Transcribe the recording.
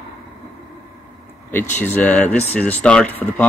Which is this is the start for the pump.